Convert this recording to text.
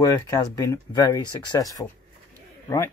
Work has been very successful. Right.